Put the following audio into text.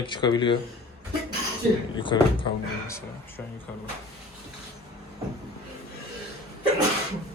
Çıkabiliyor. Yukarı kalmıyor mesela. Şu an yukarıda.